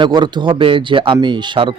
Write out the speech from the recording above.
করতে হবে যে আমি স্বার্থ।